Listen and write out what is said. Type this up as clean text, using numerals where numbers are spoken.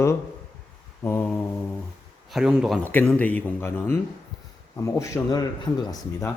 활용도가 높겠는데 이 공간은 아마 옵션을 한 것 같습니다.